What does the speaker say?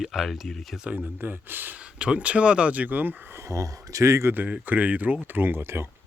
RD 이렇게 써 있는데 전체가 다 지금 J grade로 들어온 것 같아요.